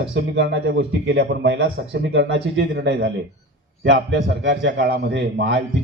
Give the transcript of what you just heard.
सक्षमीकरणाच्या गोष्टी केल्या, पण महिला सक्षमीकरणाचे जे निर्णय झाले ते आपल्या सरकारच्या काळामध्ये महायुती.